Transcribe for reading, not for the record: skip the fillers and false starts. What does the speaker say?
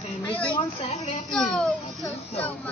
I like so, so, so much.